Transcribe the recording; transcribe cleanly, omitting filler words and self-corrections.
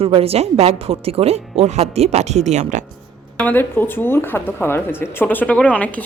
বাড়ি যায়, ব্যাগ ভর্তি করে ওর হাত দিয়ে পাঠিয়ে দিই আমরা। আমাদের প্রচুর খাদ্য খাবার হয়েছে, ছোট ছোট করে অনেক কিছু।